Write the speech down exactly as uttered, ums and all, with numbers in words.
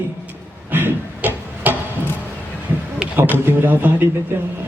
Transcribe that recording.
ขอบคุณเทวดาฟ้าดินนะจ๊ะ